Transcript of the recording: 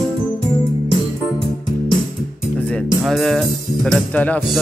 زين، هذا 3000.